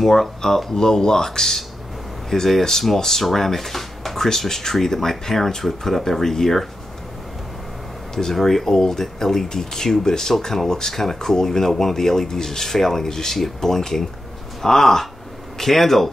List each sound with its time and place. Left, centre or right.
0.0 s speech: centre
0.7 s speech: centre
8.1 s speech: centre